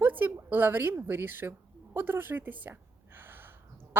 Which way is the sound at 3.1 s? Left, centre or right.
Right.